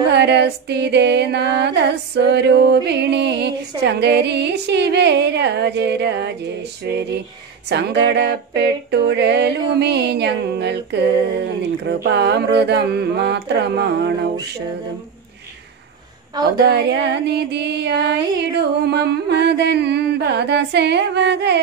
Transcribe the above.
വരസ്ഥിതേ നാദസ്വരൂപിണി ശങ്കരി ശിവേ രാജരാജേശ്വരി. സങ്കടപ്പെട്ടുഴലുമേ ഞങ്ങൾക്ക് നിൻ കൃപാമൃതം മാത്രമാണ് ഔഷധം. ഔദാര്യനിധിയായിടുമമ്മതൻ പാദസേവക.